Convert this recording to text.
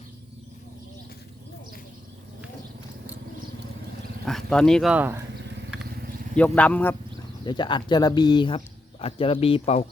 อ่ะตอนนี้ก็ ยกดำครับ เดี๋ยวจะอัดจระบีครับ อัดจระบีเป่า